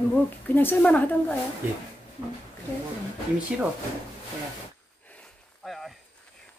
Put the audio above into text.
뭐 그냥 쓸만하던가요? 예. 그래. 임시로. 예.